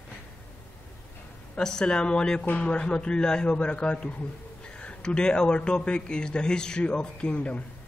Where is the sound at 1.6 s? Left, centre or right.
Centre.